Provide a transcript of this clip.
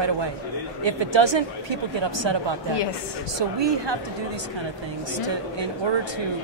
Right away. If it doesn't, people get upset about that. Yes. So we have to do these kind of things in order to